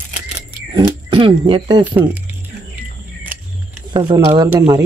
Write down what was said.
Este es un sazonador de marisco.